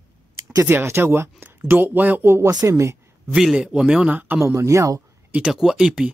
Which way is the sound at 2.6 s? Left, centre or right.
Right.